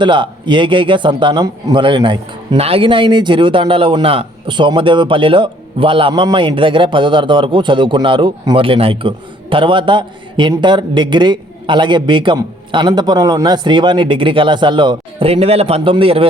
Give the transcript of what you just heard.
ఏకైక సంతానం మురళీనాయక్. నాగినాయిని చెరువుతాండాలో ఉన్న సోమదేవపల్లిలో వాళ్ళ అమ్మమ్మ ఇంటి దగ్గర 10వ తరగతి వరకు చదువుకున్నారు మురళీనాయక్. తర్వాత ఇంటర్, డిగ్రీ అలాగే బీకామ్ అనంతపురంలో ఉన్న శ్రీవాణి డిగ్రీ కళాశాలలో 2019-20.